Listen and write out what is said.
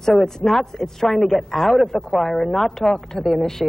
So it's trying to get out of the choir and not talk to the initiate.